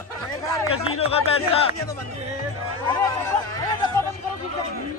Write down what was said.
Casino का पैसा।